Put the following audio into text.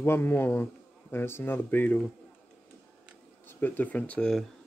One more, and it's another beetle. It's a bit different to